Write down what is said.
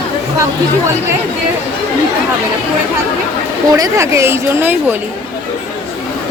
সব কিছু বলবে যে নিতে হবে না, পড়ে থাকবে। পড়ে থাকে, এই জন্যই বলি।